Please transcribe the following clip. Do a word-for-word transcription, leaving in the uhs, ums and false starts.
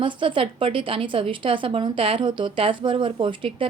मस्त चटपटीत आणि चविष्ट असा बनवून तयार होतो, त्याचबरोबर पौष्टिक तर.